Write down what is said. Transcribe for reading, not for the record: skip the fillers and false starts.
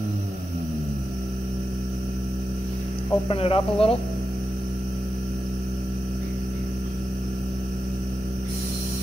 Open it up a little.